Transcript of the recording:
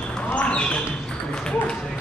376.